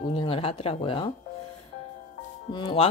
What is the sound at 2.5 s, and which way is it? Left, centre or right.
Speech, centre.